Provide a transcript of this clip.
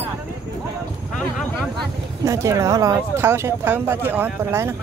No ces lawv los thawb seb thawb npaj thib ob puas laib no.